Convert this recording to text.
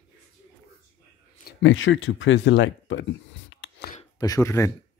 Make sure to press the like button. Apacurren.